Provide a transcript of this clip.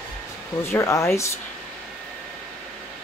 Close your eyes.